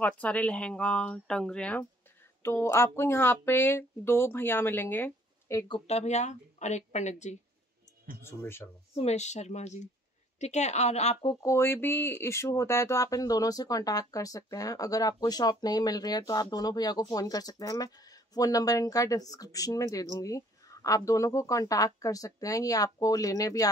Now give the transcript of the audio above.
बहुत सारे लहंगा टंग रहे हैं। तो आपको यहाँ पे दो भैया मिलेंगे, एक गुप्ता भैया और एक पंडित जी सुमेश शर्मा। सुमेश शर्मा जी, ठीक है। और आपको कोई भी इशू होता है तो आप इन दोनों से कांटेक्ट कर सकते हैं। अगर आपको शॉप नहीं मिल रही है तो आप दोनों भैया को फ़ोन कर सकते हैं। मैं फ़ोन नंबर इनका डिस्क्रिप्शन में दे दूँगी, आप दोनों को कांटेक्ट कर सकते हैं। ये आपको लेने भी।